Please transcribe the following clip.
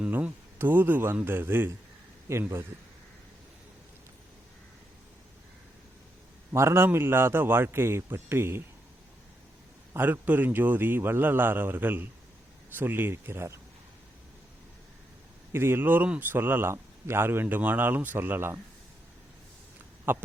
என்னும் தூது வந்தது என்பது. மரணமில்லாத வாழ்க்கையை பற்றி அருட்பெருஞ்சோதி வள்ளலார் அவர்கள் சொல்லியிருக்கிறார். இது எல்லோரும் சொல்லலாம், யார் வேண்டுமானாலும் சொல்லலாம்.